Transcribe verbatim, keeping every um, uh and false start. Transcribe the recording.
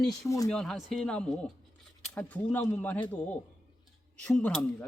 심으면 한 세 나무, 한 두 나무만 해도 충분합니다.